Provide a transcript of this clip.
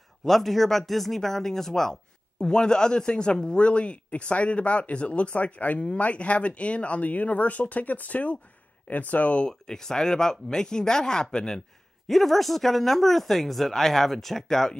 Love to hear about Disney bounding as well. One of the other things I'm really excited about is it looks like I might have an in on the Universal tickets too. And so excited about making that happen. And Universal's got a number of things that I haven't checked out.